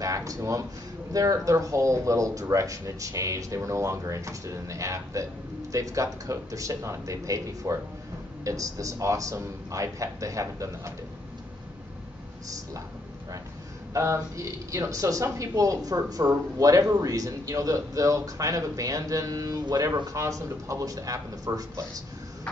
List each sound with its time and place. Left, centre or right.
0.0 s speech: right
13.9 s speech: right